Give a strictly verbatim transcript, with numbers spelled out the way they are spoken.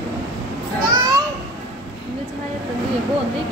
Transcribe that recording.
Nge chaya tandu ye bon de.